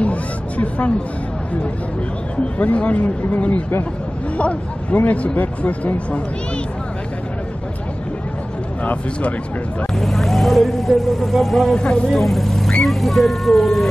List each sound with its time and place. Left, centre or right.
0.0 s a sound: left
2.6 s speech: left
4.9 s speech: left
9.9 s speech: centre
11.7 s speech: centre
12.1 s speech: centre